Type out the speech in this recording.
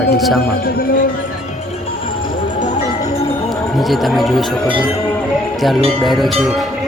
ડીસામાં. નીચે તમે જોઈ શકો છો, ત્યાં લોક ડાયરો છે.